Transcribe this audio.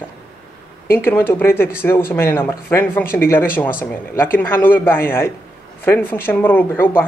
Increment operatorka sidee ugu sameynaynaa? Marka friend function declaration waan sameynay, laakiin maxaa nooga baahan yahay? Friend function mar walba wuxuu u baahan.